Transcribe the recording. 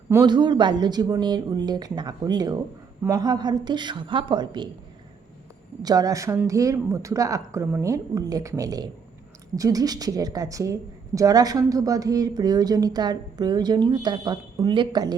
মধুর বাল্যজীবনের উল্লেখ না করলেও মহাভারতের সভাপর্বে জরাসন্ধের মথুরা আক্রমণের উল্লেখ মেলে। যুধিষ্ঠিরের কাছে জরাসন্ধবধের প্রয়োজনীয়তার উল্লেখকালে।